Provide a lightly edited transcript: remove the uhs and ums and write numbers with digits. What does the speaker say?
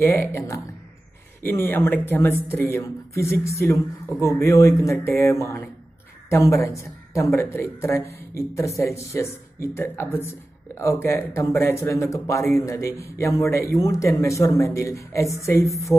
A എന്നാണ്. ഇനി നമ്മുടെ കെമിസ്ട്രിയും ഫിസിക്സിലും ഒക്കെ ഉപയോഗിക്കുന്ന ടേമാണ് ടെമ്പറേച്ചർ. ടെമ്പറേച്ചർ ഇത്ര ഇത്ര സെൽഷ്യസ്, ഇത്ര ഒക്കെ ടെമ്പറേച്ചർ എന്നൊക്കെ പറയുന്നത് നമ്മുടെ യൂണിറ്റ് ആൻഡ് മെഷർമെൻറ്റിൽ SI.